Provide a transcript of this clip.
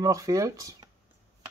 Noch fehlt.